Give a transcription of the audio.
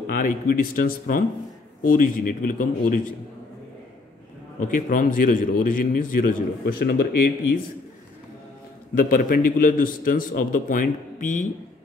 Are equidistance from origin. It will come origin. Okay, from 0 0. Origin means 0 0. Question number 8 is the perpendicular distance of the point P.